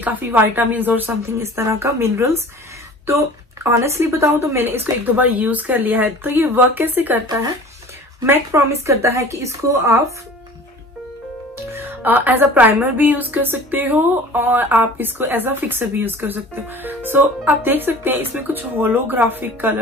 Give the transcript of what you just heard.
काफी विटामिन्स और समथिंग इस तरह का मिनरल्स। तो ऑनेस्टली बताऊं तो मैंने इसको एक दो बार यूज कर लिया है। तो ये वर्क कैसे करता है, मैक प्रॉमिस करता है कि इसको आप as a primer भी यूज कर सकते हो और आप इसको as a fixer भी यूज कर सकते हो। सो आप देख सकते हैं इसमें कुछ होलोग्राफिक कलर।